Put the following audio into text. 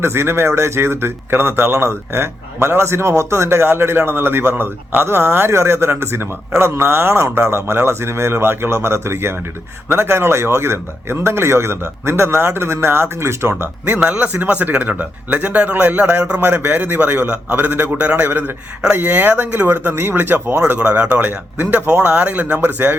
Cinema എവിടെ ചെയ്തിട്ട് കിടന്ന് തള്ളണത്? മലയാള സിനിമ മൊത്തം നിന്റെ കാലിലടിയിലാണെന്നല്ല നീ പറഞ്ഞത്. അതും ആരും അറിയാത്ത രണ്ട് സിനിമ. എടാ നാണം ഉണ്ടാടാ മലയാള സിനിമയിൽ ബാക്കിയുള്ളവന്മാരെ തുലിക്കാൻ വേണ്ടിയിട്ട്. നിനക്ക് അതിനുള്ള യോഗ്യത ഉണ്ടാ? എന്തെങ്കിലും യോഗ്യത ഉണ്ടാ? നിന്റെ നാട്ടിൽ നിന്നെ ആർക്കെങ്കിലും ഇഷ്ടമുണ്ടാ? നീ നല്ല സിനിമ സെറ്റ് കണ്ടിട്ടുണ്ടോ? ലെജൻഡായിട്ടുള്ള എല്ലാ ഡയറക്ടർമാരെയും പേര് നീ പറയുമല്ലോ, അവര് നിന്റെ കൂട്ടുകാരാണ്, ഇവര്. എടാ ഏതെങ്കിലും ഒരുത്തൻ നീ വിളിച്ച ഫോൺ എടുക്കൂടാ വേട്ടവളയാ. നിന്റെ ഫോൺ ആരെങ്കിലും നമ്പർ സേവ്.